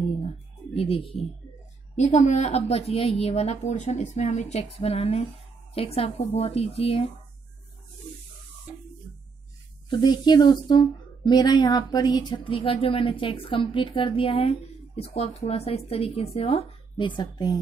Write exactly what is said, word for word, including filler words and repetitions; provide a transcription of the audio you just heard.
ये देखिए ये कमरा अब बच गया ये वाला पोर्शन, इसमें हमें चेक्स बनाने हैं। चेक्स आपको बहुत ईजी है। तो देखिए दोस्तों मेरा यहाँ पर ये छतरी का जो मैंने चेक्स कंप्लीट कर दिया है। इसको आप थोड़ा सा इस तरीके से और ले सकते हैं।